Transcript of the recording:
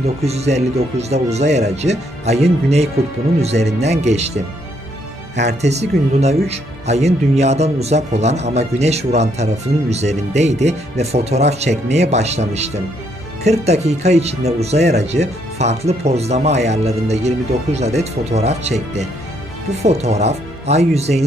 1959'da uzay aracı Ay'ın güney kutbunun üzerinden geçti. Ertesi gün Luna 3, Ay'ın dünyadan uzak olan ama güneş vuran tarafının üzerindeydi ve fotoğraf çekmeye başlamıştı. 40 dakika içinde uzay aracı farklı pozlama ayarlarında 29 adet fotoğraf çekti. Bu fotoğraf Ay yüzeyinin